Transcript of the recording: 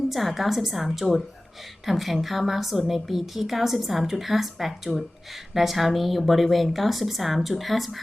จาก 93 จุด ทำแข็งค่ามากสุดในปีที่ 93.58 จุด และเช้านี้อยู่บริเวณ 93.55